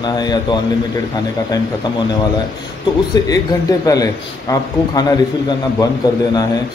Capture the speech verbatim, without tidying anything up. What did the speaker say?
है या तो अनलिमिटेड खाने का टाइम ख़त्म होने वाला है, तो उससे एक घंटे पहले आपको खाना रिफ़िल करना बंद कर देना है।